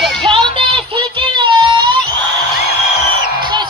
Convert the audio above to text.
가운데 소리 질러!